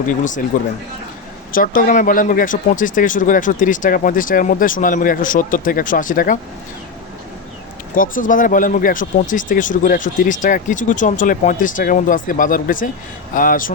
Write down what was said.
মুরগিগুলো সেল করবেন। চট্টগ্রামে ব্রয়লার মুরগি 125 থেকে শুরু করে 130 টাকা 35 টাকার মধ্যে, সোনালী মুরগি 170 থেকে 180 টাকা। কক্সবাজারে ব্রয়লার মুরগি 125 থেকে শুরু করে 130 টাকা, কিছু কিছু অঞ্চলে 35 টাকার মধ্যে আজকে বাজার উঠেছে। আর।